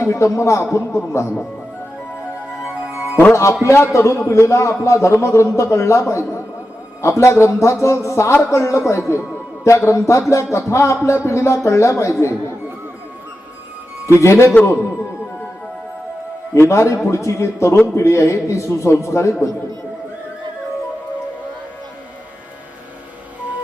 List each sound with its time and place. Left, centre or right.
0.0 s a man's voice: left
3.6 s a man's voice: left
14.1 s a man's voice: left
16.6 s a man's voice: left